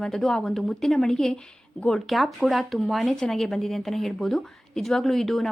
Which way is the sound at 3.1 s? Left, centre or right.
Centre.